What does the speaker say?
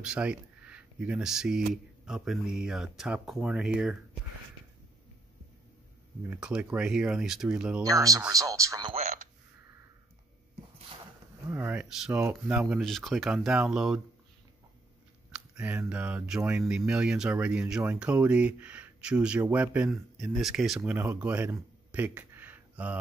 Website, you're going to see up in the top corner here. I'm going to click right here on these three little lines. Here are some results from the web. All right, so now I'm going to just click on download and join the millions already enjoying Kodi. Choose your weapon. In this case, I'm going to go ahead and pick